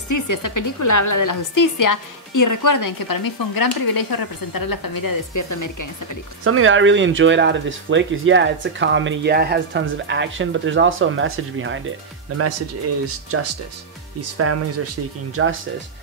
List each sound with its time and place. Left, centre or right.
0.1 s a woman's voice: left
6.4 s speech: right
13.0 s speech: right